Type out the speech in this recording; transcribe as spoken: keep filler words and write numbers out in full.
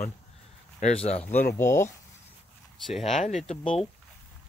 There's a little bull. Say hi, little bull.